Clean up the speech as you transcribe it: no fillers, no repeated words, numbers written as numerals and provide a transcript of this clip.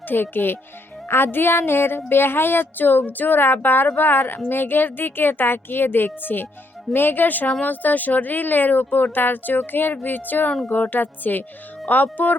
থেকে। আদিয়ানের বেহায়া চোখ জোড়া বারবার মেঘের দিকে তাকিয়ে দেখছে। মেঘের সমস্ত শরীরের উপর তার চোখের বিচরণ ঘটাচ্ছে। অপর।